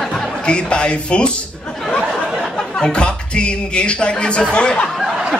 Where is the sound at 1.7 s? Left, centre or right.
Centre.